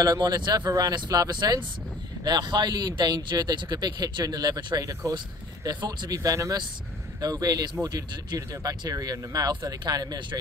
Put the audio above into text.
Yellow monitor, Varanus flavescens. They're highly endangered. They took a big hit during the leather trade, of course. They're thought to be venomous, though really it's more due to the bacteria in the mouth that they can administer.